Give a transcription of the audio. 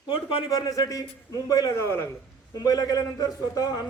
पोट पाणी भरण्यासाठी मुंबईला जावं लागलं. मुंबईला गेल्यानंतर स्वतः.